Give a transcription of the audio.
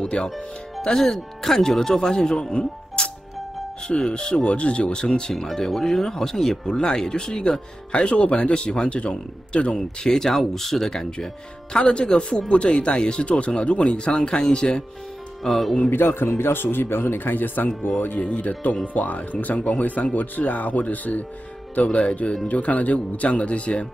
雕，但是看久了之后发现说，是我日久生情嘛？对，我就觉得好像也不赖，也就是一个，还是说我本来就喜欢这种铁甲武士的感觉。它的这个腹部这一带也是做成了，如果你常常看一些，我们可能比较熟悉，比方说你看一些《三国演义》的动画，《横山光辉三国志》啊，或者是，对不对？就你就看到这些武将的这些。